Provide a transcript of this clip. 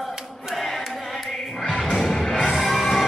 Bad name.